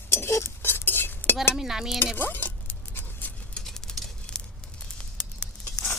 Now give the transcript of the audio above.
এবার আমি নামিয়ে নেব।